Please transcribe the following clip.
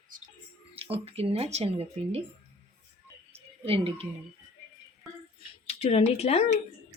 ఒక గిన్నె శనగపిండి, 2 గిన్నెలు. చూడండి, ఇట్లా.